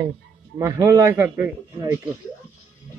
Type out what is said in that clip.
My whole life I've been like.